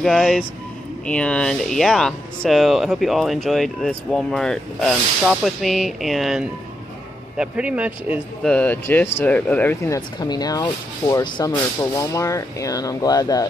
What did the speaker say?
Guys. And yeah, so I hope you all enjoyed this Walmart shop with me, and that pretty much is the gist of everything that's coming out for summer for Walmart. And I'm glad that